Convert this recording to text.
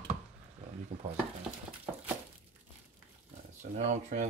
So you can pause it. All right, so now I'm